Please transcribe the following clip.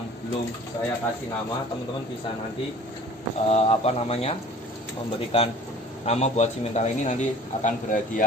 Belum saya kasih nama, teman-teman bisa nanti apa namanya, memberikan nama buat simental ini, nanti akan berhadiah.